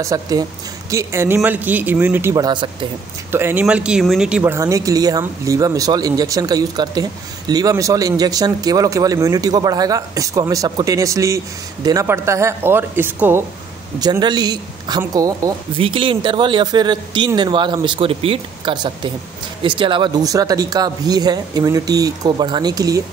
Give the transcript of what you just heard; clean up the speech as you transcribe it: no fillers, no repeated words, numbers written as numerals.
सकते हैं कि एनिमल की इम्यूनिटी बढ़ा सकते हैं। तो एनिमल की इम्यूनिटी बढ़ाने के लिए हम लीवामिसोल इंजेक्शन का यूज़ करते हैं। लीवामिसोल इंजेक्शन केवल और केवल इम्यूनिटी को बढ़ाएगा। इसको हमें सबकुटेनियसली देना पड़ता है और इसको जनरली हमको वीकली इंटरवल या फिर 3 दिन बाद हम इसको रिपीट कर सकते हैं। इसके अलावा दूसरा तरीका भी है इम्यूनिटी को बढ़ाने के लिए।